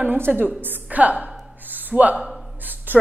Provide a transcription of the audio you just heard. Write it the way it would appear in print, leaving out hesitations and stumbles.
Pronúncia do sk, swa, str.